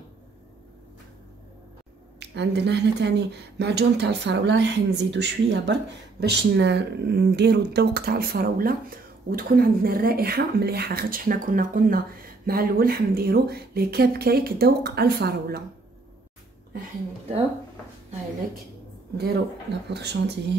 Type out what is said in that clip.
عندنا هنا تاني معجون تاع الفراوله، رايحين نزيدو شوية برك باش نديرو الذوق تاع الفراوله وتكون عندنا الرائحة مليحة، خاطر حنا كنا قلنا مع الأول حنديرو les cupcakes ذوق الفراوله. راح نبداو هايلك نديرو la poudre chantilly.